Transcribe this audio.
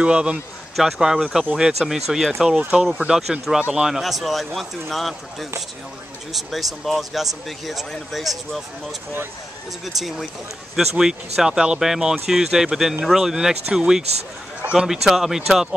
Of them. Josh Cryer with a couple hits. I mean, so yeah, total production throughout the lineup. That's what I like. 1 through 9 produced. You know, we drew some base on balls, got some big hits, ran the base as well for the most part. It was a good team weekend. This week, South Alabama on Tuesday, but then really the next 2 weeks going to be tough. I mean, tough.